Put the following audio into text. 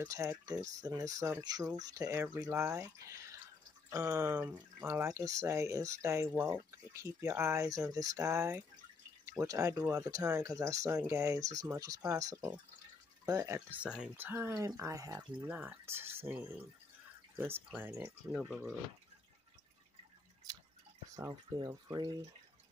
Tactics, and there's some truth to every lie. All I can say is stay woke, keep your eyes in the sky, which I do all the time because I sun gaze as much as possible. But at the same time, I have not seen this planet, Nibiru. So feel free.